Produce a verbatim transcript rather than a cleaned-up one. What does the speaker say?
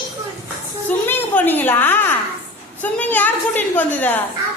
Swimming போனீங்களா? Swimming யார் கூட்டின்னு போந்ததா?